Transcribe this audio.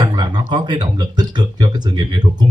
Rằng là nó có cái động lực tích cực cho cái sự nghiệp nghệ thuật của.